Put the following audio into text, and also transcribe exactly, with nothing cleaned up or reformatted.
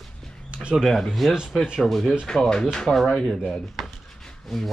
So, Dad, his picture with his car, this car right here, Dad. When you